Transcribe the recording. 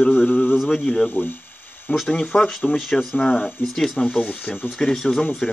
Разводили огонь. Может, и не факт, что мы сейчас на естественном полу стоим. Тут, скорее всего, замусорено.